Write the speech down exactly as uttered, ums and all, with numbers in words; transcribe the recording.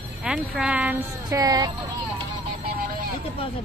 Entrance check. Dito po sa